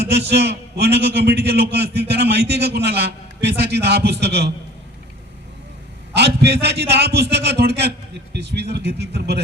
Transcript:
सदस्य वनग कमिटीचे लोक असतील, त्यांना माहिती आहे का कुणाला पेसाची 10 पुस्तकं? आज पेसाची 10 पुस्तकं, थोडक्यात एक पिशवी जर घेतली तर बरं.